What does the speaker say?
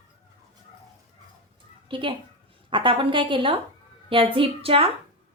ठीक आहे. आता आपण काय केलं, या झीपच्या